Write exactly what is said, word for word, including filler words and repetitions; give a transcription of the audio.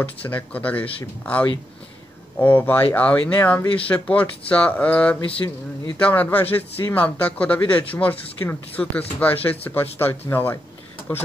Pločice nekako da rešim, ali ovaj, ali nemam više pločica, e, mislim i tamo na dvadeset šest imam, tako da vidjet ću, možda ću skinuti sutra sa dvadeset šest pa ću staviti na ovaj. Pošto